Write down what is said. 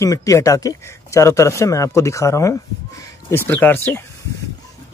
मिट्टी हटा के चारों तरफ से मैं आपको दिखा रहा हूँ इस प्रकार से।